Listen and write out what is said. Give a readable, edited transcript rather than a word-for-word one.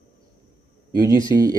UGC.